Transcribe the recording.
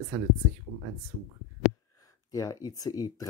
Es handelt sich um einen Zug der ICE.